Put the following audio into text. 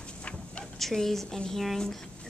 Trees and hearing.